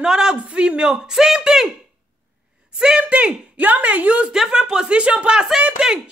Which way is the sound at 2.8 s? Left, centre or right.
Centre.